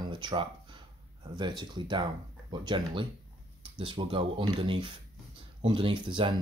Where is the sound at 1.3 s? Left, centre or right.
Centre.